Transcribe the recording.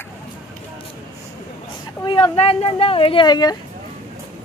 We abandoned them already, I guess.